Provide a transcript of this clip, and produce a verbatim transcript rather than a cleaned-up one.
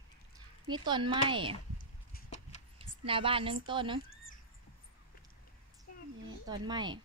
มีต้นไม้หน้าบ้านหนึ่งต้นเนาะ นี่ต้นไม้